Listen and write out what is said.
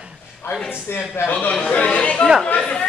I would stand back. No, you gotta get No.